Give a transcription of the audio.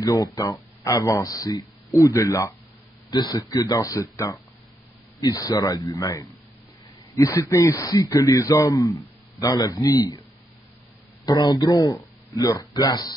Longtemps avancé au-delà de ce que dans ce temps il sera lui-même. Et c'est ainsi que les hommes, dans l'avenir, prendront leur place.